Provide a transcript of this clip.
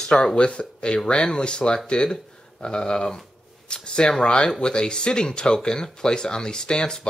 Start with a randomly selected samurai with a sitting token placed on the stance.